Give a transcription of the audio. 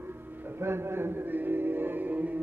Efendim.